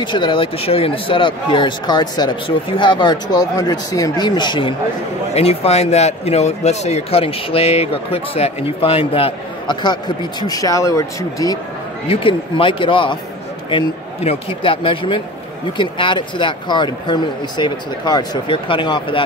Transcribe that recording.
Feature that I like to show you in the setup here is card setup. So if you have our 1200 CMB machine and you find that, you know, let's say you're cutting Schlage or Kwikset and you find that a cut could be too shallow or too deep, you can mic it off and, you know, keep that measurement. You can add it to that card and permanently save it to the card. So if you're cutting off of that